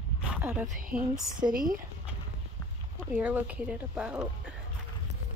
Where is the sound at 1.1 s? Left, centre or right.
Centre.